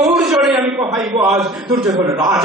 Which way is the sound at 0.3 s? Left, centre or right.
Centre.